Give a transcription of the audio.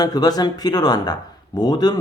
그것은 필요로 한다. 모든.